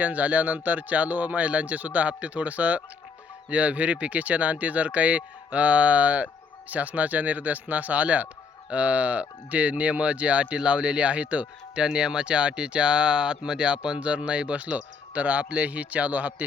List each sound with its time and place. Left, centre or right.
0.0 s speech: right
11.8 s speech: right